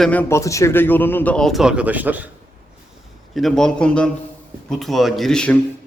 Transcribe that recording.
Hemen Batı Çevre yolunun da altı arkadaşlar. Yine balkondan mutfağa girişim.